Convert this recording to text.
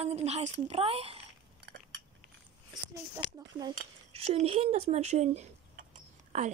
Den heißen Brei. Ich lege das noch schnell schön hin, dass man schön alle.